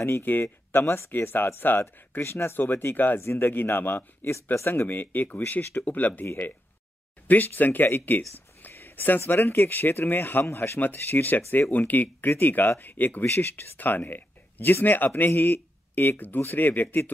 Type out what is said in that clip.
के तमस के साथ साथ कृष्णा सोबती का जिंदगी नामा इस प्रसंग में एक विशिष्ट उपलब्धि है। पृष्ठ संख्या 21। संस्मरण के क्षेत्र में हम हशमत शीर्षक से उनकी कृति का एक विशिष्ट स्थान है, जिसमें अपने ही एक दूसरे व्यक्तित्व।